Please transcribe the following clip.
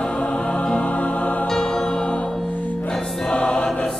Как сладостно.